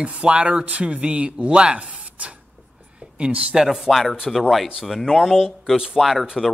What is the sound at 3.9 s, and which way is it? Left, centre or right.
Speech, centre.